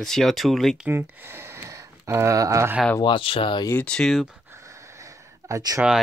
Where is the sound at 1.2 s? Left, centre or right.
Right.